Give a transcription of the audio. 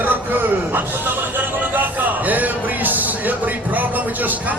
Miracles. అద్భుతములు జరుగును గాక. Every problem which has come.